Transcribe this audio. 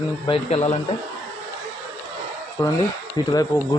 నుంచి బయటికి వెళ్ళాలంటే చూడండి, ఇటువైపు.